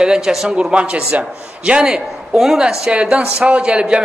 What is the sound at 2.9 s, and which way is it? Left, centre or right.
A man's voice, right.